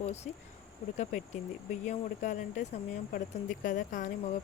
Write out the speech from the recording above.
పోసి ఉడకపెట్టింది. బియ్యం ఉడకాలంటే సమయం పడుతుంది కదా. కానీ మగ.